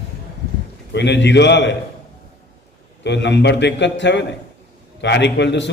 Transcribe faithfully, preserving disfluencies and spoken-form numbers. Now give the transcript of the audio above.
કોઈનો જીરો આવે તો નંબર તો એક જ થયો ને? તો R equal to શું?